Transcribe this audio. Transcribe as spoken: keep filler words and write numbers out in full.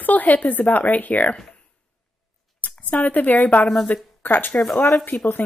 Full hip is about right here. It's not at the very bottom of the crotch curve. A lot of people think